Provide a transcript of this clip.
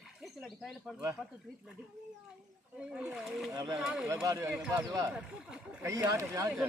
நீச்சல் அடி, கையில படுத்து படுத்து நீச்சல் அடி. வா, வா, வா, வா. கை ஆட்டு ஆட்டு.